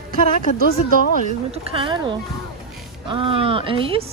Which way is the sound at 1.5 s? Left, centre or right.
Right.